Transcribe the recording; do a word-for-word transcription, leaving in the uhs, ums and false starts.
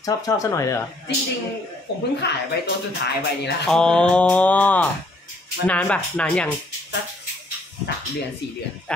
ชอบชอบซะหน่อยเลยเหรอ จริงๆ ผมเพิ่งขายไปตัวสุดท้ายไปนี่แหละ อ๋อ นานป่ะ นานยัง สักสามเดือนสี่เดือน